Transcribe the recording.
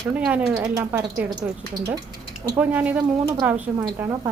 ഞാൻ എല്ലാം പരത്തിയെടുത്ത് വെച്ചിട്ടുണ്ട്. അപ്പോൾ ഞാനിത് 3 പ്രാവശ്യമായിട്ടാണ്.